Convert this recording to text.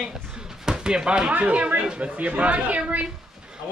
Let's see a body too. Let's see a body. Come on, Camry.